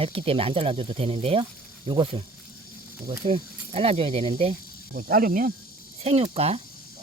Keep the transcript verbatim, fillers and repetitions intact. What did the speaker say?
얇기 때문에 안 잘라줘도 되는데요. 요것을 요것을 잘라줘야 되는데, 이걸 자르면 생육과.